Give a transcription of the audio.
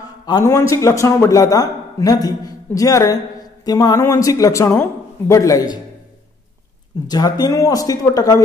આનુવંશિક લક્ષણો બદલાતા નથી, જ્યારે તેમાં આનુવંશિક લક્ષણો બદલાય છે. જાતિનું અસ્તિત્વ ટકાવી.